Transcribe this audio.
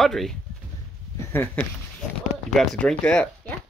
Audrey, you about to drink that? Yeah.